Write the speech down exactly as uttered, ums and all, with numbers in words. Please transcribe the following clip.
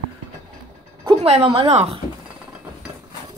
Gucken wir einfach mal nach.